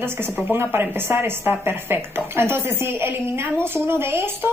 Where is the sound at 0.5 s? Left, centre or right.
Right.